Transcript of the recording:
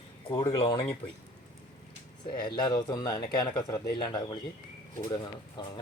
കൂടുകൾ ഉണങ്ങിപ്പോയി. എല്ലാ ദിവസവും നനയ്ക്കാനൊക്കെ ശ്രദ്ധയില്ലാണ്ടാകുമ്പോഴേക്ക് കൂട് അങ്ങ് ഉണങ്ങും.